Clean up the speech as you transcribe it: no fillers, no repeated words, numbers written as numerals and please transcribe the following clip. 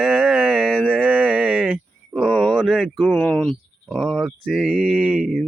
রে, ওরে কোন অচিন।